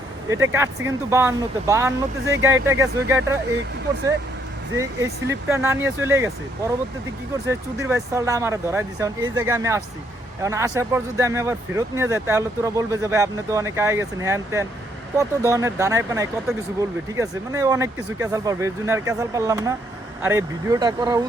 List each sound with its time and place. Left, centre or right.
0.3 s speech: centre
4.8 s speech: centre
7.8 s speech: centre